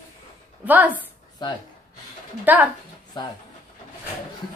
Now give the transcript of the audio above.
Vase. Sac. دار. Sac.